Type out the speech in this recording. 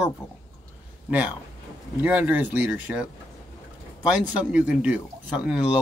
Corporal. Now, you're under his leadership. Find something you can do, something in the